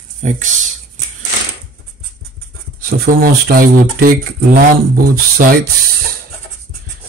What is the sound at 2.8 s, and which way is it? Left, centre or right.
Speech, right.